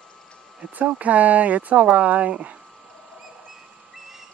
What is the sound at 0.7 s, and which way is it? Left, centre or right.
Speech, right.